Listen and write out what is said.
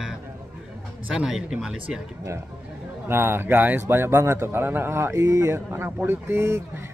Sana ya, di Malaysia gitu. Ya. Nah guys, banyak banget tuh karena anak HI ya, anak politik.